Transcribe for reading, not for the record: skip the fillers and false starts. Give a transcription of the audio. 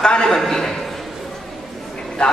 बनती है।